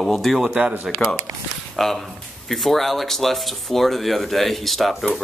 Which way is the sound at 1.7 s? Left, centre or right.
Centre.